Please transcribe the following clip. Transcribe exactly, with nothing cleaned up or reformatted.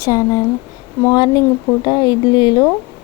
Channel. Morning పూట ఇడ్లీలు.